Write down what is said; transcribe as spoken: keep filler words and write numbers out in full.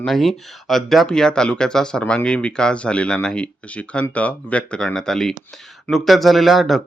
अद्याप या तालुक्याचा सर्वांगीण विकास झालेला नाही, अशी खंत व्यक्त करण्यात आली. नुकत्याच झालेल्या ढग.